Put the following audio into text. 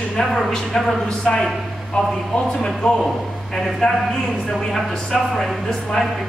We should never lose sight of the ultimate goal. And if that means that we have to suffer in this life.